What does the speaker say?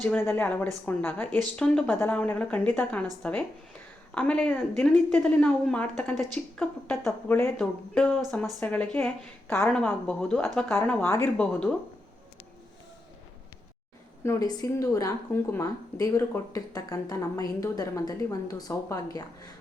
ಜೀವನದಲ್ಲಿ ಅಳವಡಿಸ್ಕೊಂಡಾಗ ಎಷ್ಟೊಂದು ಬದಲಾವಣೆಗಳು ಖಂಡಿತ ಕಾಣಿಸ್ತವೆ. ಆಮೇಲೆ ದಿನನಿತ್ಯದಲ್ಲಿ ನಾವು ಮಾಡ್ತಕ್ಕಂಥ ಚಿಕ್ಕ ಪುಟ್ಟ ತಪ್ಪುಗಳೇ ದೊಡ್ಡ ಸಮಸ್ಯೆಗಳಿಗೆ ಕಾರಣವಾಗಬಹುದು ಅಥವಾ ಕಾರಣವಾಗಿರಬಹುದು. ನೋಡಿ, ಸಿಂಧೂರ ಕುಂಕುಮ ದೇವರು ಕೊಟ್ಟಿರ್ತಕ್ಕಂಥ ನಮ್ಮ ಹಿಂದೂ ಧರ್ಮದಲ್ಲಿ ಒಂದು ಸೌಭಾಗ್ಯ.